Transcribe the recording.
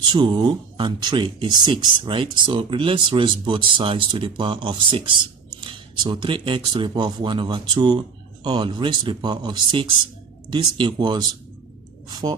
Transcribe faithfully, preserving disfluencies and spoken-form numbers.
two and three is six, right? So let's raise both sides to the power of six. So three x to the power of one over two all raised to the power of six. This equals four.